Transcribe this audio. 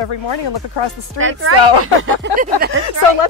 Every morning and look across the street. That's right. That's right. So let's